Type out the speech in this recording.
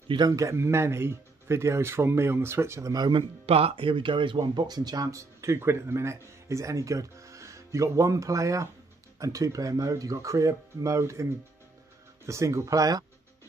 You don't get many videos from me on the Switch at the moment, but here we go. Here's one, Boxing Champs, £2 at the minute. Is it any good? You got one player and two player mode. You got career mode in the single player.